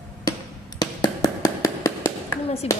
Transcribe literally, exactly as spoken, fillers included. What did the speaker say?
Ini masih